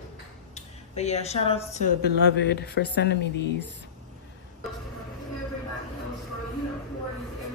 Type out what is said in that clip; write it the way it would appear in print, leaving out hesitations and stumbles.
But yeah, shout outs to Beloved for sending me these.